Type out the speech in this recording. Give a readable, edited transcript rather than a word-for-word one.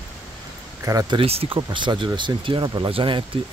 Caratteristico passaggio del sentiero per la Gianetti.